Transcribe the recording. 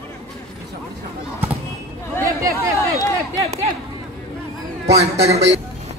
Point taken by.